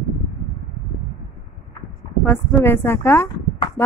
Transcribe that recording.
పసుపు వేసాక.